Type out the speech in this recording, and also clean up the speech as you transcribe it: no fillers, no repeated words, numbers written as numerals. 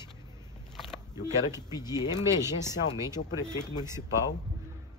Eu quero aqui pedir emergencialmente ao prefeito municipal.